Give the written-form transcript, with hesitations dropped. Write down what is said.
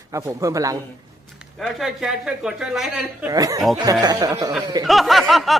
ครับผมเพิ่มพลัง แล้วช่วยแชร์ช่วยกดช่วยไลค์ด้วยนะ Okay.